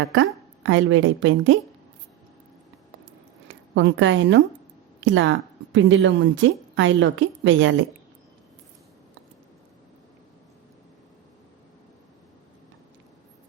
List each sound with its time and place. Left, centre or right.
0.0 s a woman's voice: right
3.5 s a woman's voice: right